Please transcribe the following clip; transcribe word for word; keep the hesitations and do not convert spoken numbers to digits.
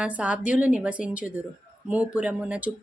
సాధ్యులు నివసించుదురు. మూపురమున.